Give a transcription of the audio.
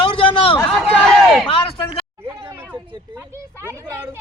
దౌర్జన్యం. ఫారెస్ట్ చెప్పి ఎందుకు రాడు?